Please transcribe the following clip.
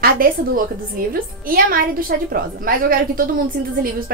A Dessa do Louca dos Livros e a Mari do Chá de Prosa. Mas eu quero que todo mundo sinta-se livres para